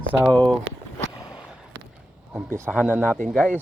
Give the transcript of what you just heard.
So, umpisahan na natin, guys.